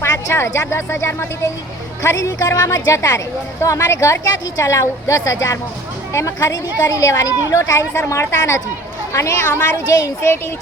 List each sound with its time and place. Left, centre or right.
0.0 s a woman's voice: left
9.9 s a woman's voice: left